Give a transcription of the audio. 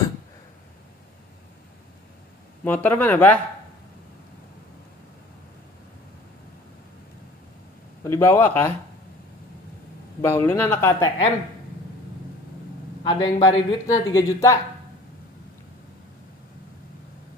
Motor mana, Bah? Mau dibawa kah? Bah, ulun handak ke ATM. Ada yang bari duit nah 3 juta.